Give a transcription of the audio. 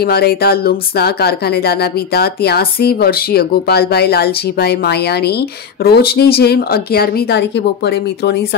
રહેતા લુમ્સના કારખાનેદારના પિતા 83 વર્ષીય ગોપાલભાઈ લાલજીભાઈ માયાણી રોજની જેમ 11મી તારીખે બપોરે મિત્રોની